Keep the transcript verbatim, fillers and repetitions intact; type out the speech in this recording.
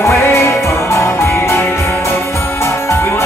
Away from here. We